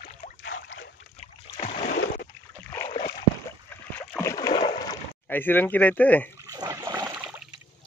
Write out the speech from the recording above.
আইছিলেন কি রাইতে?